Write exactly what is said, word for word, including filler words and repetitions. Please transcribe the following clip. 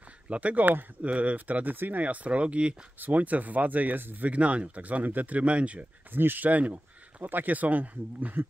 Dlatego w tradycyjnej astrologii Słońce w wadze jest w wygnaniu, tak zwanym detrymencie, zniszczeniu. No takie są.